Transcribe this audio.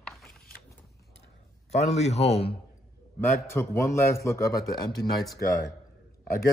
Finally home, Mac took one last look up at the empty night sky. I guess.